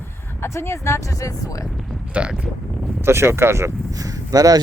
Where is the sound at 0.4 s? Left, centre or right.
Left.